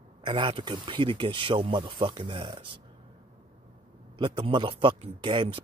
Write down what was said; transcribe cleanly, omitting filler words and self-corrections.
And I have to compete against your motherfucking ass. Let the motherfucking games